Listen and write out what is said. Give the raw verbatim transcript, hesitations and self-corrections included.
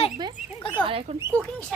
আর এখন কুকিং।